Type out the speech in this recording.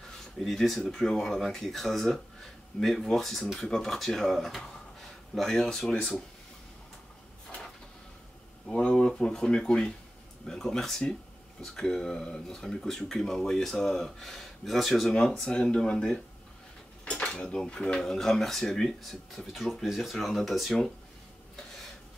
Et l'idée c'est de ne plus avoir l'avant qui écrase, mais voir si ça ne nous fait pas partir à l'arrière sur les sauts. Voilà pour le premier colis. Ben encore merci, parce que notre ami Kosuke m'a envoyé ça gracieusement, sans rien demander. Voilà, donc un grand merci à lui, ça fait toujours plaisir ce genre d'attention.